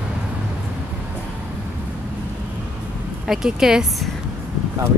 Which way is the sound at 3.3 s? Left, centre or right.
Centre.